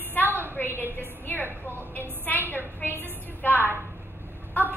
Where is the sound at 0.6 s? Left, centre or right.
Left.